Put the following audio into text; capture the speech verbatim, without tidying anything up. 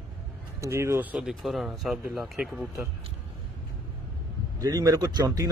जी दोस्तों, देखो राणा साहब दे लाखे कबूतर। जेह्ड़ी मेरे कोल चौंती।